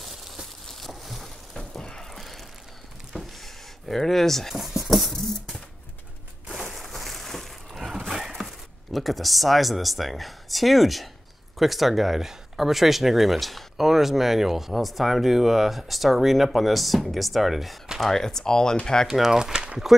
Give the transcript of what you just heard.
There it is. Look at the size of this thing. It's huge. Quick start guide, arbitration agreement, owner's manual. Well, it's time to start reading up on this and get started. All right, it's all unpacked now. The quick